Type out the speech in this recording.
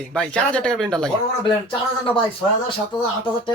ভাই, 4000 টাকার ব্লেন্ডার লাগে। বড় বড় ব্লেন্ড 4000 না ভাই, 6000, 7000, 8000 টাকা।